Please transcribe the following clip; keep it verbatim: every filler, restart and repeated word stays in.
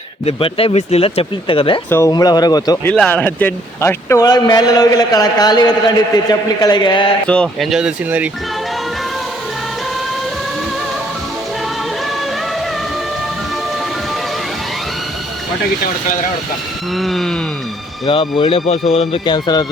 ಇದು ಬಟ್ಟೆ ಬಿಸ್ಲಿಲ್ಲ, ಚಪ್ಪಲಿ ತೆಗದೆ. ಸೊ ಉಂಬಳ ಹೊರಗೆ ಹೋತು. ಇಲ್ಲ ಅಣ್ಣ, ಚೆಡ್ ಅಷ್ಟು ಒಳಗೆ ಮೇಲೆ ಹೋಗಿಲ್ಲ ಕಣ, ಕಾಲಿಗೆ ಹೊತ್ಕೊಂಡಿತ್ತಿ ಚಪ್ಪಲಿ ಕೆಳಗೆ. So enjoy the scenery. Photo ಗಿಟ ಹೊಡ್ಕೊಳ್ಳೋದ್ರ ಹೊಡ್ಕ. ಹ್ಮ್ ಈಗ ಒಳ್ಳೆ ಫಾಲ್ಸ್ ಹೋಗೋದಂತೂ ಕ್ಯಾನ್ಸಲ್ ಆಯ್ತು.